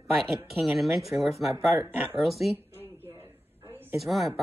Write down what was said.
By at King Elementary, where's my brother at Rosie? Is where my